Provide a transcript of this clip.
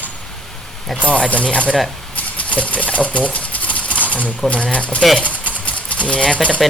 แล้วก็ไอตัวนี้อัพไปด้วย โอ้โห มันโคตรน้อยนะฮะโอเค นี่นะก็จะเป็น